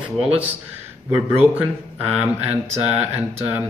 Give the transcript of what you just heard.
Wallets were broken, and